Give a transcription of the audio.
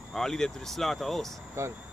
Or lead them to the slaughterhouse. Gone.